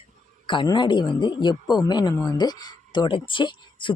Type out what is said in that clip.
கண்ணாடியை வந்து எப்போவுமே நம்ம வந்து தொடச்சி.